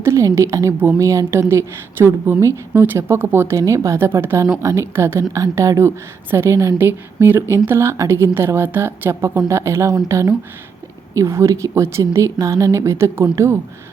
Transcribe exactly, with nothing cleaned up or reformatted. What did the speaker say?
వద్దులేండి అని భూమి అంటుంది. చూడు భూమి, నువ్వు చెప్పకపోతేనే బాధపడతాను అని గగన్ అంటాడు. సరేనండి, మీరు ఇంతలా అడిగిన తర్వాత చెప్పకుండా ఎలా ఉంటాను? ఈ ఊరికి వచ్చింది నాన్నని వెతుక్కుంటూ.